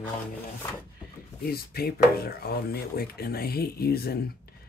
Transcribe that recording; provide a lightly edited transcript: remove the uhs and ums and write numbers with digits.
Long enough. These papers are all nitwick, and I hate using